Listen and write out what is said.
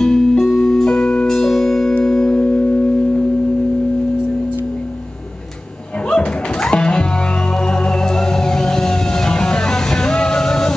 (no speech)